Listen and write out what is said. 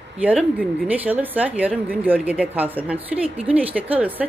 Yarım gün güneş alırsa yarım gün gölgede kalsın. Hani sürekli güneşte kalırsa